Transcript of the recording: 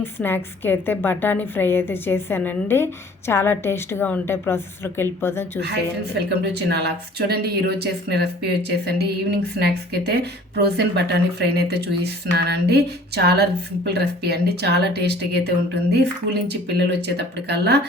స్నాక్స్కి అయితే బఠానీ ఫ్రై అయితే చేశానండి. చాలా టేస్ట్గా ఉంటాయి. ప్రాసెస్లోకి వెళ్ళిపోదాం, చూసేయండి. Hi friends, welcome to Chinna Vlogs. చూడండి, ఈరోజు చేసుకునే రెసిపీ వచ్చేసండి ఈవినింగ్ స్నాక్స్కి అయితే ఫ్రోజన్ బఠానీ ఫ్రైని అయితే చూపిస్తున్నానండి. చాలా సింపుల్ రెసిపీ అండి, చాలా టేస్టీగా అయితే ఉంటుంది. స్కూల్ నుంచి పిల్లలు వచ్చేటప్పటికల్లా.